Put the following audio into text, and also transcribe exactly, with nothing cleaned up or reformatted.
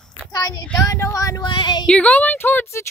Tanya, going the one way. You're going towards the